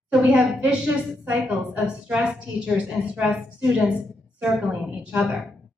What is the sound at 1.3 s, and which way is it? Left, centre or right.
A woman's voice, centre.